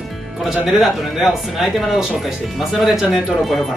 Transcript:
このチャンネルではトレンドやおすすめアイテムなどを紹介していきますので、チャンネル登録、高評価。